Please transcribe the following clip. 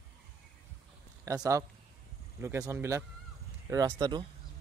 এয়া চাওক লোকেশ্যনবিলাক, ৰাস্তাটো।